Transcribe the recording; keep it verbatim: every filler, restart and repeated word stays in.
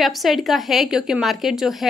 Upside का है, क्योंकि मार्केट जो है।